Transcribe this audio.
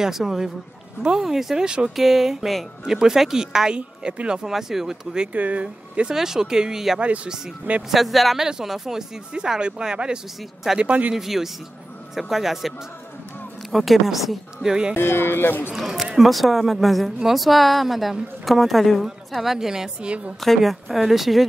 Réaction aurez-vous? Bon, je serais choquée, mais je préfère qu'il aille et puis l'enfant va se retrouver que... Je serais choquée, oui, il n'y a pas de souci. Mais c'est la mère de son enfant aussi. Si ça reprend, il n'y a pas de souci. Ça dépend d'une vie aussi. C'est pourquoi j'accepte. Ok, merci. De rien. Bonsoir, mademoiselle. Bonsoir, madame. Comment allez-vous? Ça va bien, merci. Et vous? Très bien. Le sujet